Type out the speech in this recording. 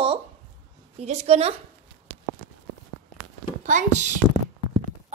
You're just gonna punch.